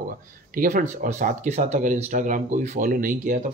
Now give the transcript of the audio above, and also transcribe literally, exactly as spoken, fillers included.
होगा। ठीक है फ्रेंड्स, और साथ के साथ अगर इंस्टाग्राम को भी फॉलो नहीं किया तो।